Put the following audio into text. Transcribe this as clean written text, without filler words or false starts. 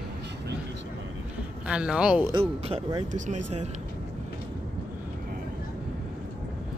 I know. It will cut right through somebody's head.